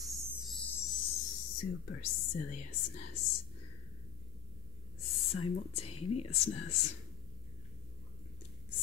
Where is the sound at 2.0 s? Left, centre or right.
Left.